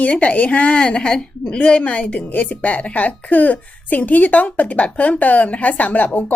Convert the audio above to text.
ตั้งแต่ A5 นะคะเรื่อยมาถึง A18 นะคะ คือสิ่งที่จะต้องปฏิบัติเพิ่มเติมนะคะสำหรับองค์กร